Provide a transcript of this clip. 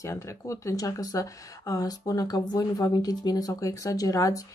În trecut, încearcă să spună că voi nu vă amintiți bine sau că exagerați.